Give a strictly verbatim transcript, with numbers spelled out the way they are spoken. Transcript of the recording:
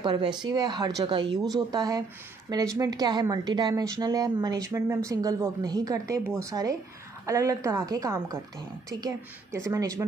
Pervasive है, हर जगह use होता है। मैनेजमेंट क्या है? मल्टी डायमेंशनल है। मैनेजमेंट में हम सिंगल वर्क नहीं करते, बहुत सारे अलग अलग तरह के काम करते हैं, ठीक है। जैसे मैनेजमेंट।